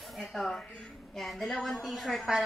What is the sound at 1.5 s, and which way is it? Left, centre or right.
Speech, centre.